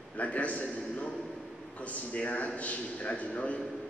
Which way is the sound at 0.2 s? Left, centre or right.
Left.